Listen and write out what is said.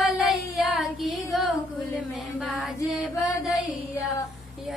लैया की गोकुल में बाजे बधैया।